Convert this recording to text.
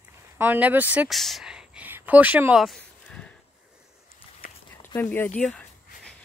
On number 6, push him off. That's maybe idea.